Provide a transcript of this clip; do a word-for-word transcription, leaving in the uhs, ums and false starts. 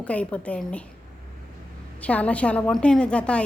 అయిపోతాయండి. చాలా చాలా బాగుంటాయి. నేను గత.